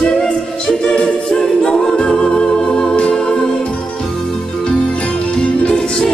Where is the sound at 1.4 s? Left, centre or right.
Centre.